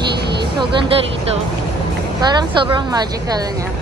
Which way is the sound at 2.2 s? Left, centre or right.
Centre.